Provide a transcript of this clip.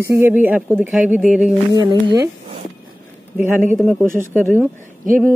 ये भी आपको दिखाई भी दे रही होंगी या नहीं, ये दिखाने की तो मैं कोशिश कर रही हूँ। ये भी।